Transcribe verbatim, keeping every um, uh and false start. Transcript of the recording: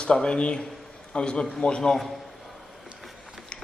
Ustanovení, aby sme možno.